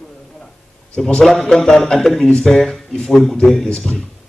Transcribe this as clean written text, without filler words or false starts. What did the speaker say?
Voilà. C'est pour cela que quand tu as un tel ministère, il faut écouter l'Esprit.